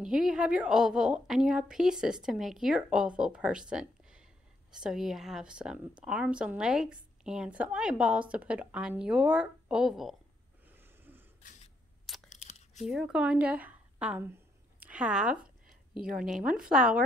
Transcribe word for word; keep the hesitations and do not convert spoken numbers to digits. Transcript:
And here you have your oval, and you have pieces to make your oval person. So you have some arms and legs and some eyeballs to put on your oval. You're going to um, have your name on flower.